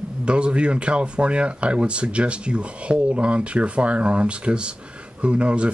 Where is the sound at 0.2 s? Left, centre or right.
Right.